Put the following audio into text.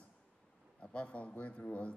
Apart from going through us.